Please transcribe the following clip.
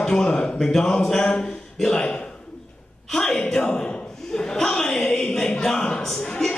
Doing a McDonald's ad, be like, how you doing? How many eat McDonald's? You